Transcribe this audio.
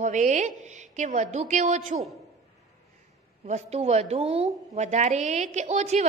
હવે કે વધુ કે ઓછું? વસ્તુ વધુ, વધારે કે ઓછી?